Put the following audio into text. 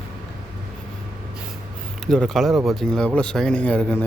இதோட கலரை பார்த்தீங்களா, எவ்வளோ ஷைனிங்காக இருக்குன்னு.